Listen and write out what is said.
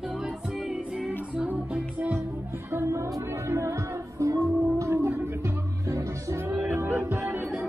It's easy to pretend. I know you're not a fool.